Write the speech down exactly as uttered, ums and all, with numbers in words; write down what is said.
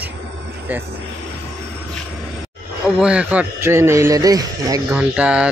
অৱশেষত ট্ৰেইন এৰিলে দেই, এক ঘণ্টা।